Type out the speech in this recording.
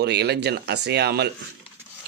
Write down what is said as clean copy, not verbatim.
ஒரு இளைஞன் அசையாமல்.